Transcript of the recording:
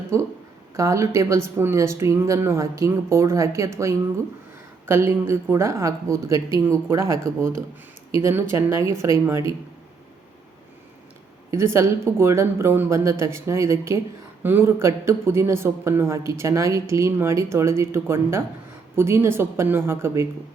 ಕಾಲು table ಸ್ಪೂನಿನಷ್ಟು ಇಂಗನ್ನು ಹಾಕಿ, ಇಂಗು powder ಹಾಕಿ ಅಥವಾ ಇಂಗು ಕಲ್ಲಿಂಗು ಕೂಡ ಹಾಕ್ಬೋದು, ಗಟ್ಟಿ ಇಂಗು ಕೂಡ ಹಾಕಬಹುದು. ಇದನ್ನು ಚೆನ್ನಾಗಿ ಫ್ರೈ ಮಾಡಿ. ಇದು ಸ್ವಲ್ಪ ಗೋಲ್ಡನ್ ಬ್ರೌನ್ ಬಂದ ತಕ್ಷಣ ಇದಕ್ಕೆ 3 ಕಟ್ಟು ಪುದೀನ ಸೊಪ್ಪನ್ನು ಹಾಕಿ ಚೆನ್ನಾಗಿ ಕ್ಲೀನ್ ಮಾಡಿ ತೊಳೆದಿಟ್ಟುಕೊಂಡ ಪುದೀನ ಸೊಪ್ಪನ್ನು ಹಾಕಬೇಕು.